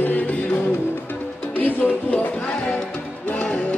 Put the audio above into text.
Nítorí ọ̀gá ẹ̀ láì.